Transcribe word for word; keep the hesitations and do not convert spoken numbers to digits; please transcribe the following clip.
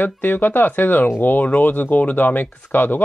よっていう方は、セゾンローズゴールドアメックスカードが。